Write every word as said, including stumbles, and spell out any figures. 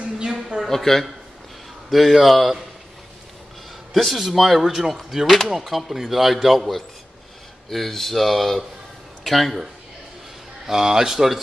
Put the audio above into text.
New product. Okay. They, uh, this is my original, the original company that I dealt with is uh, Kanger. Uh, I started.